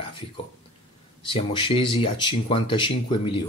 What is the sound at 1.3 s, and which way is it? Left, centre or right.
Speech, centre.